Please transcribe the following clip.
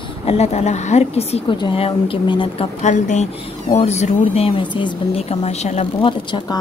अल्लाह ताला हर किसी को जो है उनकी मेहनत का फल दें और ज़रूर दें। वैसे इस बंदे का माशाअल्लाह बहुत अच्छा काम।